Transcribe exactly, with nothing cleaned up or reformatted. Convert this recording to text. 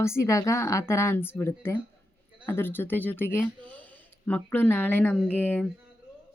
ಭಾವಿಸಿದಾಗ ಆ ಥರ ಅನಿಸ್ಬಿಡುತ್ತೆ. ಅದ್ರ ಜೊತೆ ಜೊತೆಗೆ ಮಕ್ಕಳು ನಾಳೆ ನಮಗೆ.